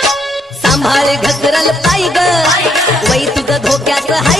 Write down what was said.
सांभाळ घसरल पाय ग, वै तुझं धोक्याचं हाय.